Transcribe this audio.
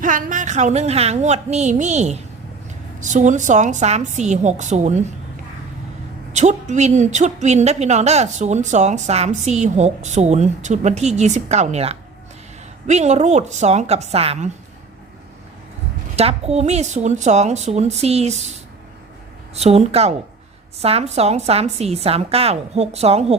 ผ่านมาเขาหนึ่งหางวดนี่มี 023460 ชุดวิน ชุดวินได้อพี่น้องเด้อ023460 ชุดวันที่ 29 นี่ล่ะ วิ่งรูด 2 กับ 3 จับคู่มี 02 04 09 32 34 39 62